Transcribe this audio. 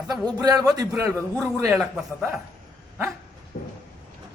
ಅರ್ಥ? ಒಬ್ರು ಹೇಳ್ಬೋದು, ಇಬ್ರು ಹೇಳ್ಬೋದು, ಊರು ಊರು ಹೇಳಕ್ ಬರ್ತದ? ಹಾಂ.